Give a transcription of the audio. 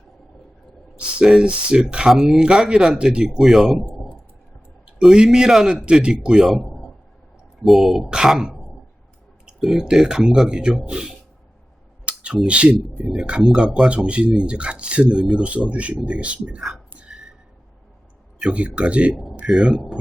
센스, 감각이란 뜻이 있고요. 의미라는 뜻 있고요. 뭐 감, 그때 감각이죠. 정신, 감각과 정신은 이제 같은 의미로 써주시면 되겠습니다. 여기까지 표현.